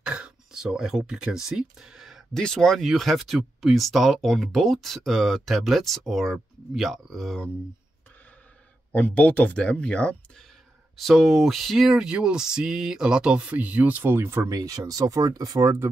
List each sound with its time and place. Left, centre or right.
0.0 s speech: centre
2.3 s speech: centre
8.9 s speech: centre
11.0 s speech: centre; by 14.5 s right
14.5 s speech: right
15.6 s speech: right